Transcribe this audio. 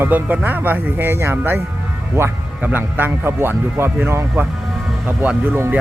มาเบิ่งก่อนนะว่าสิแห่ยามใด ว้ากำลังตั้งขบวนอยู่พ่อพี่น้อง ว่า ขบวนอยู่โรงเรียน